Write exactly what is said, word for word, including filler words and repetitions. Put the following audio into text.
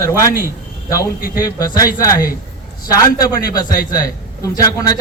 सर्वांनी जाऊन तिथे बसायचं आहे, शांतपणे बसायचं आहे. तुमच्या कोणाच्या.